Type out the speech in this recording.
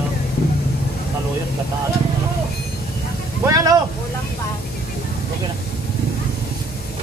Saluyot, gataan. Boy, hello! Kulang pa. Okay na.